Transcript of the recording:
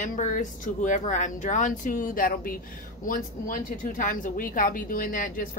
Members to whoever I'm drawn to. That'll be one to two times a week. I'll be doing that just for